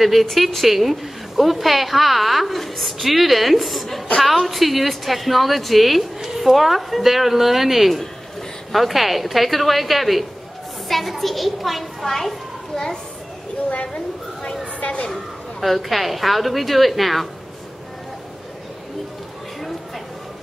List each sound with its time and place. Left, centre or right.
0.0 s a woman's voice: centre
12.7 s a child's voice: centre
15.6 s a woman's voice: centre